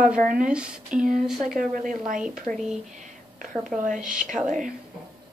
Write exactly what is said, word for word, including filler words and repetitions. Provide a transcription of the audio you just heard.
Vernus, and it's like a really light, pretty purplish color.